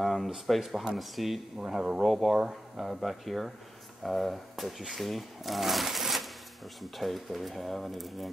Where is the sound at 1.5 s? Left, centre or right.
Centre.